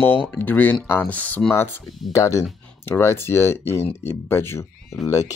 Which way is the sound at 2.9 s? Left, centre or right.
Left.